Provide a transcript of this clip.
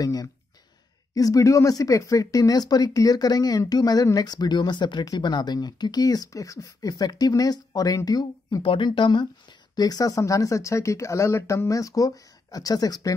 देंगे। इस वीडियो में सिर्फ इफेक्टिवनेस पर ही क्लियर करेंगे, NTU method next video में सेपरेटली बना देंगे, क्योंकि इस इफेक्टिवनेस और NTU important term है, तो एक साथ समझाने से अच्छा है कि अलग अलग टर्म में इसको अच्छा से एक्सप्लेन।